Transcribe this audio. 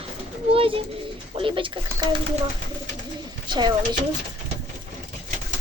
Боже, улыбочка какая у него. Сейчас я его возьму.